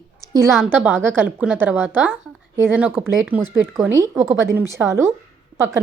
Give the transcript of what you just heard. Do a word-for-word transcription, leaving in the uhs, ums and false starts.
ఇలా అంతా బాగా కలుపుకున్న తర్వాత ఏదైనా ఒక ప్లేట్ మూసిపెట్టుకొని ఒక పది నిమిషాలు పక్కన.